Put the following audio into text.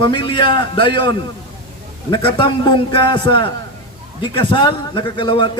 Pamilya, dayon nakatambong ka sa gikasal, nakakalawat.